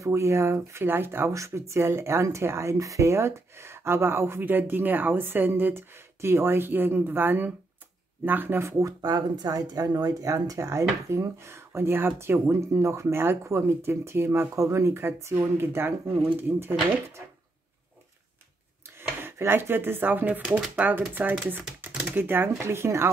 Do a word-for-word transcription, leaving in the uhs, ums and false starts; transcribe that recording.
Wo ihr vielleicht auch speziell Ernte einfährt, aber auch wieder Dinge aussendet, die euch irgendwann nach einer fruchtbaren Zeit erneut Ernte einbringen. Und ihr habt hier unten noch Merkur mit dem Thema Kommunikation, Gedanken und Intellekt. Vielleicht wird es auch eine fruchtbare Zeit des gedanklichen